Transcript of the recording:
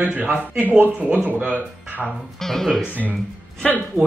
会觉得它一锅浊浊的汤很恶心。像我。